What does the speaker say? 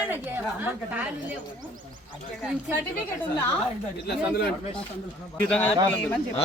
Certificate ఉందా?